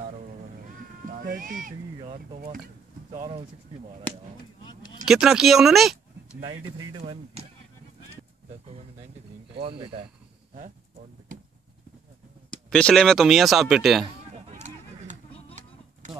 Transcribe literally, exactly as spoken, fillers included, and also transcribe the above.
Thirty three यार, तो चारों सिक्सटी मारा यार। कितना किया उन्होंने? Ninety three to one. दस ओवर में नाइन्टी थ्री। कौन बेटा है? हैं? कौन बेटा? पिछले में तो मियाँ साहब पिटे हैं।